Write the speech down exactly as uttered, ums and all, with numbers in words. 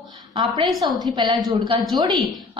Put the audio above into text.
આપણે સૌથી પહેલા જોડકા જોડી.